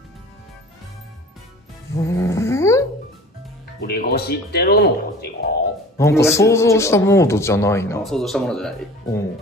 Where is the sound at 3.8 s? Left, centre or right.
Left.